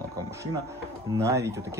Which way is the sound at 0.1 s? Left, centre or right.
Centre.